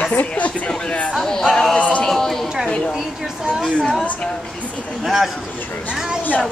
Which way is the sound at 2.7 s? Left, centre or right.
Left.